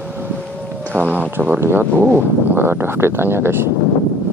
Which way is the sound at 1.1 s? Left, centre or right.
Right.